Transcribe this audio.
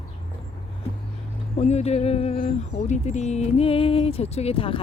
오늘은 오리들이 네 저쪽에 다.